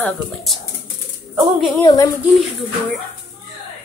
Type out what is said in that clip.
Hoverboard. I'm gonna get me a Lamborghini hoverboard.